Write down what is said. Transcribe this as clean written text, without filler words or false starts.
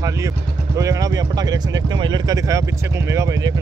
खाली है। तो देखना भाई पटाखे रिएक्शन देखते हैं भाई, लड़का दिखाया पीछे घूमेगा भाई। देखना।